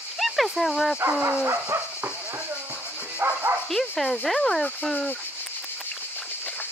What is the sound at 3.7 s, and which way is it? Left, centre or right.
Speech, centre.